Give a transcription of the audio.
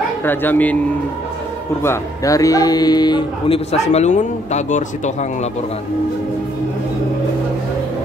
Rajamin Purba. Dari Universitas Simalungun, Tagor Sitohang melaporkan.